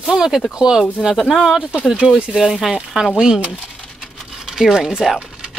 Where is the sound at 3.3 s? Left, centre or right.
Right.